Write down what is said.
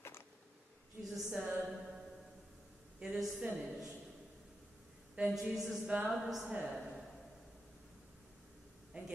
Jesus said, "It is finished." Then Jesus bowed his head and